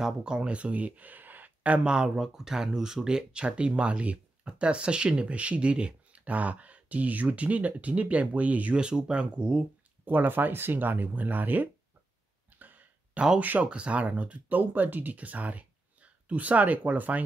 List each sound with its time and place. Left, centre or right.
0.0 s speech: centre; by 1.8 s right
2.1 s speech: centre; by 8.7 s right
8.7 s speech: centre
10.0 s speech: right
12.5 s a sound: right
13.4 s speech: right
13.7 s speech: right